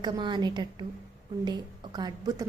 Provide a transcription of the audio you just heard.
అనేటట్టు ఉండే ఒక అద్భుతమైన.